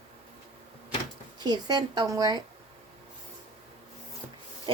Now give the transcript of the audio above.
ขีดเส้นตรงไว้